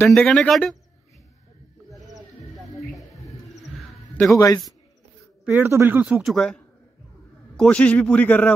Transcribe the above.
डंडे कन्नै कड्ढ। देखो गाइस, पेड़ तो बिल्कुल सूख चुका है, कोशिश भी पूरी कर रहा है।